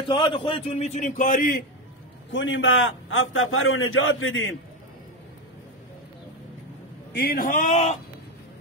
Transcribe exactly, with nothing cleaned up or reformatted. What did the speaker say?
اتحاد خودتون می‌تونیم کاری کنیم و هفت تپه رو نجات بدیم. این‌ها.